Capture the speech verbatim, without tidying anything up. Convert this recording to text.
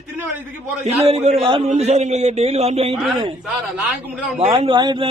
திருநெல்வேலிக்கு போறது திருநெல்வேலி போகிற வாரண்ட் உண்டு சார் எங்களுக்கு. டெய்லி வாரண்ட் வாங்கிட்டு இருக்கேன். சார், லாங்கு மட்டும் தான் உண்டு. வாரண்ட் வாங்கிட்டு தான்.